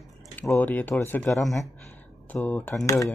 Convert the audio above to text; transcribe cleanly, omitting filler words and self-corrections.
और ये थोड़े से गर्म है तो ठंडे हो जाएंगे।